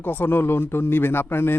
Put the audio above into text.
কখনো loan tone নেবেন, আপনার।